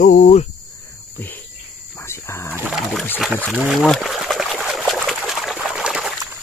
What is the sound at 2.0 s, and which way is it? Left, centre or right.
Wild animals, left.